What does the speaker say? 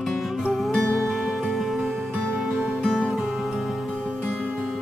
(no speech)